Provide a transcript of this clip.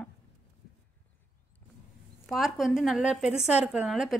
Park வந்து நல்லா பெருசாக இருக்கிறதுனால.